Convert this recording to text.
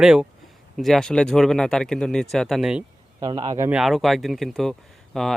যে আসলে ঝরবে না তার কিন্তু নিশ্চয়তা নেই, কারণ আগামী আরও কয়েকদিন কিন্তু।